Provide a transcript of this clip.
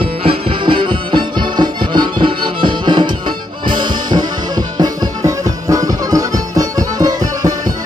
(no speech)